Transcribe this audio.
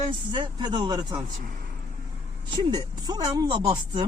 Ben size pedalları tanıtayım. Şimdi sol ayağımla bastım.